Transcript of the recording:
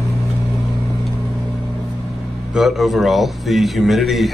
But overall, the humidity